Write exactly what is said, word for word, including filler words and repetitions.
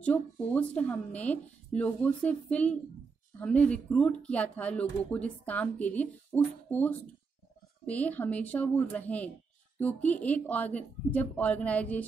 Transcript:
जो पोस्ट हमने लोगों से फिल, हमने रिक्रूट किया था लोगों को जिस काम के लिए, उस पोस्ट पे हमेशा वो रहें, क्योंकि एक ऑर्गन जब ऑर्गेनाइजेशन।